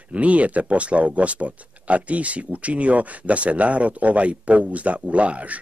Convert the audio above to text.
Nije te poslao Gospod, a ti si učinio da se narod ovaj pouzda u laž.